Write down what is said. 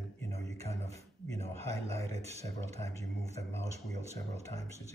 You kind of, highlight it several times, you move the mouse wheel several times to